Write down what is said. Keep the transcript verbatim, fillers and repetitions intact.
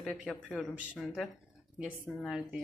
Sebep yapıyorum şimdi. Yesinler diye.